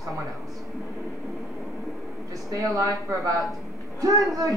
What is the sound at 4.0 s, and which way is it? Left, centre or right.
Speech, right.